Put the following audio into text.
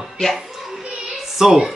Yeah. So.